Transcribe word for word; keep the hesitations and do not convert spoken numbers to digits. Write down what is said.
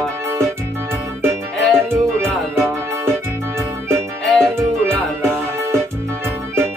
É lula lá, é lula lá.